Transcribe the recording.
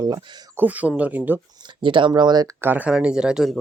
খুব সুন্দর কিন্তু, যেটা আমরা আমাদের কারখানা নিজেরাই তৈরি।